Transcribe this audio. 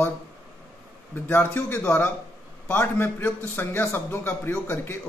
और विद्यार्थियों के द्वारा पाठ में प्रयुक्त संज्ञा शब्दों का प्रयोग करके।